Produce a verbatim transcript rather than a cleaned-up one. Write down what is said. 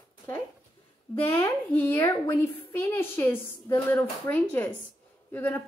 Okay? Then here, when it finishes the little fringes, you're gonna